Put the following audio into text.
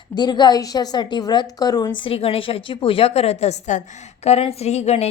दीर्घ आयुष्यासाठी व्रत करून श्री गणेशाची पूजा करत असतात, कारण श्री गणेश.